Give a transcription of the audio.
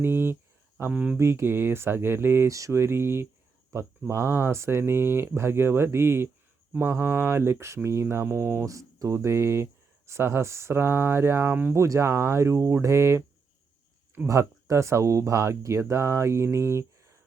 അംബികേ സകലേശ്വരി പത്മാസനേ ഭഗവതി മഹാലക്ഷ്മി നമോസ്തുതേ. സഹസ്രാരാംബുജാരൂഢേ ഭക്തസൗഭാഗ്യദായിനി.